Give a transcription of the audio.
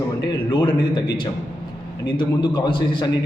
అంటే లోడ్ అనేది తగ్గించాము. అండ్ ఇంతకుముందు కాన్స్టిట్యున్సీస్ అన్నిటి.